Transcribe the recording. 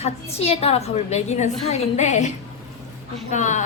가치에 따라 값을 매기는 스타일인데, 그러니까.